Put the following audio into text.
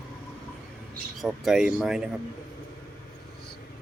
คอกไก่ไม้นะครับ